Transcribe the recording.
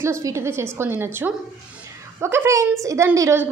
Sweet అయితే చేసుకొని తినచ్చు. ఓకే ఫ్రెండ్స్, ఇదండి ఈరోజు.